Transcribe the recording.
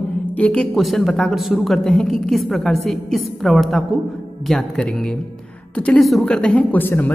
एक एक क्वेश्चन बताकर शुरू करते हैं कि किस प्रकार से इस प्रवणता को ज्ञात करेंगे। तो चलिए शुरू करते हैं क्वेश्चन नंबर।